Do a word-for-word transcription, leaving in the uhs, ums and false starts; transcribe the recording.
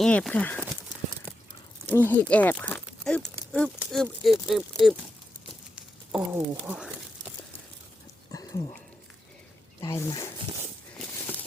แอบค่ะ มีเห็ดแอบค่ะอึบอึบอึบอึบอึบอึบ โอ้โห ได้มา